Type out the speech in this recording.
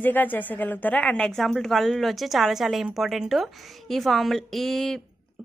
ఈజీగా చేసేయగలుగుతారు. And example 12 వచ్చి చాలా చాలా ఇంపార్టెంట్. ఈ ఫార్ములా ఈ.